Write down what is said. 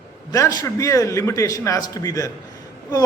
There should be a limitation has to be there. இப்போ.